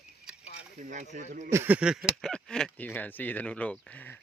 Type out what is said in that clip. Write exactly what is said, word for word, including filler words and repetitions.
ทีมงานซีทะลุโลก ทีมงานซี่ธนุโลก